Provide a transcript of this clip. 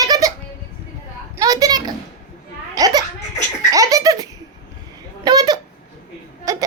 వద్దు. నువ్వు వద్దు నాకు. వద్దు. వద్దు, వద్దు. నువ్వు వద్దు. వద్దు.